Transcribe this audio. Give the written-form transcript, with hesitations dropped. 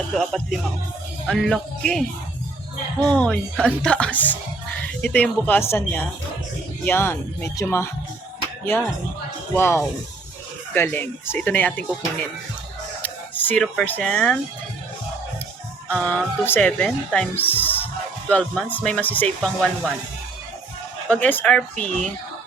Tatlo, apat, lima. Ang laki. Hoy, ang taas. Ito yung bukasan niya. Yan. Medyo ma... Yan. Wow. Galing. So, ito na yung ating kukunin. 0% 27 times 12 months. May masisave pang 1-1. Pag SRP,